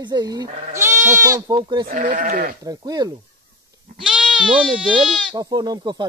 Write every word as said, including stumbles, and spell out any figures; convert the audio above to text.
Aí, conforme for o crescimento dele, tranquilo? Nome dele, qual foi o nome que eu falei?